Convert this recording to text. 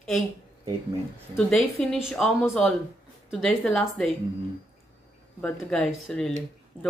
Eight. 8 minutes. Today finish almost all. Today's the last day. But guys, really.